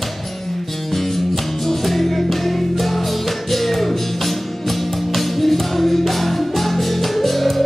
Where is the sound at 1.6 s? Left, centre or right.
Centre.